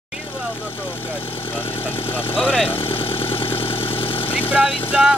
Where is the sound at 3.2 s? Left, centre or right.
Left.